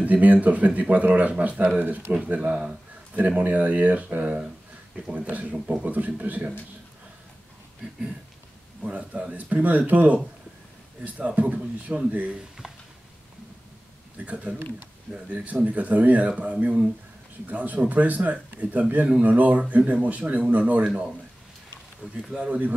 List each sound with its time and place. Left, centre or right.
0.0 s speech: right
5.9 s speech: right
8.8 s speech: right
14.2 s speech: right
20.8 s speech: centre
22.4 s speech: right